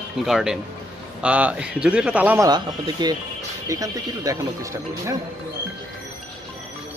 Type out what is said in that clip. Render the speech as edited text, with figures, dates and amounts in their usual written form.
Garden. যদিও এটা তালা মারা, আপনাদেরকে এখান থেকে একটু দেখানোর চেষ্টা করি। হ্যাঁ।